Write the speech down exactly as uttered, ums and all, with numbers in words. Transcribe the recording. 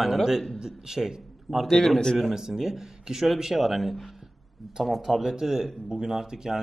Doğru. Aynen de, de- şey arkaya doğru Devirmesin. devirmesin diye. Ki şöyle bir şey var hani, tamam, tablette de bugün artık yani.